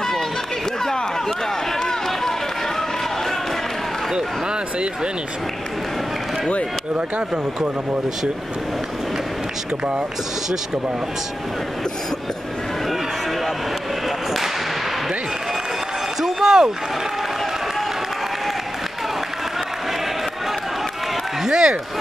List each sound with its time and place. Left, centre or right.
1.8 s run: centre
7.2 s speech: right
16.2 s a sound: centre
21.5 s a man's voice: centre